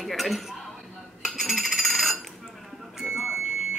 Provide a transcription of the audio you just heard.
Good.